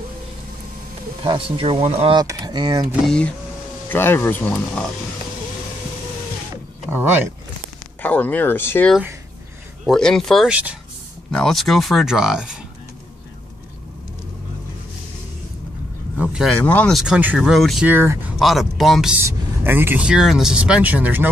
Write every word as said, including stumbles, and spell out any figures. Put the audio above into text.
The passenger one up and the driver's one up. All right, power mirrors here. We're in first. Now let's go for a drive. Okay, and we're on this country road here, a lot of bumps, and you can hear in the suspension, there's no